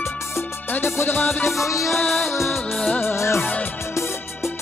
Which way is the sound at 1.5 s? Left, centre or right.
Left.